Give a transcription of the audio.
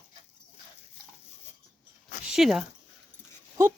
Sheila. Hop.